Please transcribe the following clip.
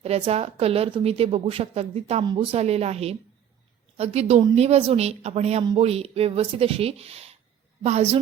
तर याचा कलर तुम्ही ते बघू शकता, अगदी तांबूस आलेला आहे. अगदी दोन्ही बाजूनी आपण ही आंबोळी व्यवस्थित अशी भाजून.